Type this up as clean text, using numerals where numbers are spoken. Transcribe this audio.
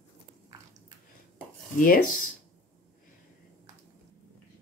Yes.